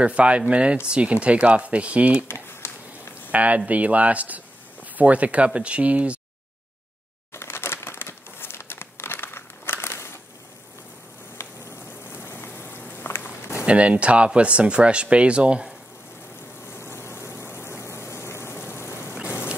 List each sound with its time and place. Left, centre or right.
0.0 s speech: right
2.2 s a sound: left
3.3 s speech: right
7.3 s crumpling: left
12.1 s a sound: left
12.9 s walk: left
13.4 s a sound: left
13.7 s speech: right
16.7 s vehicle: left